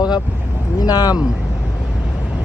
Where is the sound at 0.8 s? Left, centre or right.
Left.